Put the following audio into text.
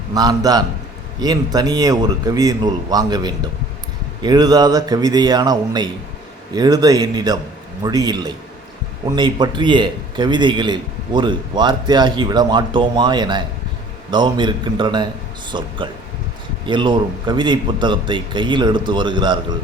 நான் தான் ஏன் தனியே ஒரு கவிதை நூல் வாங்க வேண்டும்? எழுதாத கவிதையான உன்னை எழுத என்னிடம் மொழியில்லை. உன்னை பற்றிய கவிதைகளில் ஒரு வார்த்தையாகி விடமாட்டோமா என தவமிருக்கின்றன சொற்கள். எல்லோரும் கவிதை புத்தகத்தை கையில் எடுத்து வருகிறார்கள்.